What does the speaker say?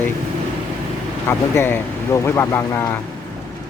ขับตั้งแต่โรงพยาบาลบางนา